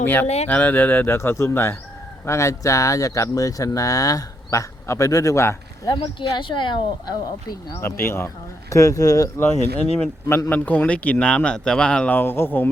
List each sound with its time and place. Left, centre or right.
0.0 s speech: left
5.9 s speech: left
7.7 s speech: left
8.7 s speech: left
9.4 s speech: left; by 12.1 s centre
12.1 s speech: left